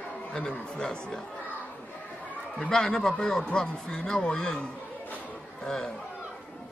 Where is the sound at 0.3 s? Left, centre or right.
Centre.